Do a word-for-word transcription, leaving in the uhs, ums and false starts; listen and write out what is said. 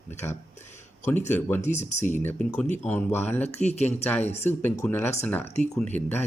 นะครับ คนที่เกิดวันที่ สิบสี่เนี่ยเป็นคนที่อ่อนหวานและขี้เกรงใจ ซึ่งเป็นคุณลักษณะที่คุณเห็นได้